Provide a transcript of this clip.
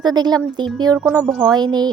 তো দেখলাম দিব্যি ওর কোনো ভয় নেই।